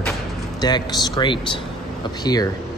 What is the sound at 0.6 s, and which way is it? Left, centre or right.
Speech, centre.